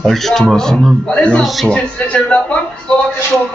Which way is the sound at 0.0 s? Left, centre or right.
Centre.